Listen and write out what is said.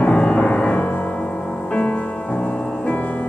(no speech)